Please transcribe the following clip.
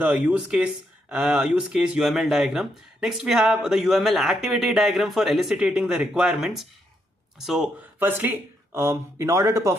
The use case UML diagram. Next we have the UML activity diagram for eliciting the requirements. So firstly, in order to